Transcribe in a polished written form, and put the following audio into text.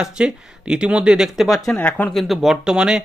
আসছে। ইতিমধ্যে দেখতে পাচ্ছেন এখন কিন্তু বর্তমানে।